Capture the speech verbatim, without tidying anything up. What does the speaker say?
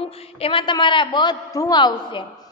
એમાં તમારા બધું આવશે.